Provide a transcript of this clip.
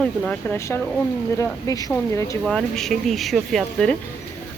Uygun arkadaşlar. 10 lira, 5-10 lira civarı bir şey değişiyor fiyatları.